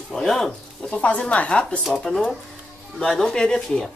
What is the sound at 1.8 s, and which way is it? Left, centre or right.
Cutlery, centre.